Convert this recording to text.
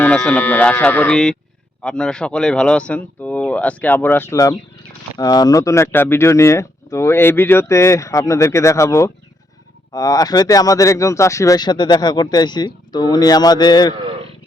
কেমন আছেন আপনারা? আশা করি আপনারা সকলেই ভালো আছেন। তো আজকে আবার আসলাম নতুন একটা ভিডিও নিয়ে। তো এই ভিডিওতে আপনাদেরকে দেখাবো, আসলে আমাদের একজন চাষি ভাইয়ের সাথে দেখা করতে আইছি। তো উনি আমাদের